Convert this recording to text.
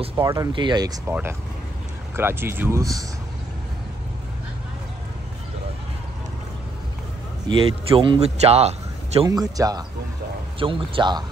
Spot है उनके या एक स्पॉट है। कराची जूस, ये चुंग चा, चुंग चा, चुंग चा।